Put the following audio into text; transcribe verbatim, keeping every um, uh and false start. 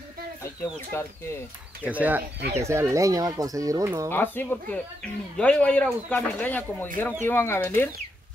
Hay que buscar que... Que sea, que sea leña va a conseguir uno, ¿no? Ah, sí, porque yo iba a ir a buscar mi leña, como dijeron que iban a venir.